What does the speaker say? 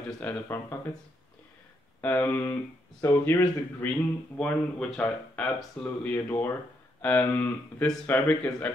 Just add the front pockets. So here is the green one, which I absolutely adore. This fabric is